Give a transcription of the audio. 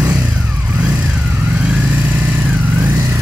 (no speech)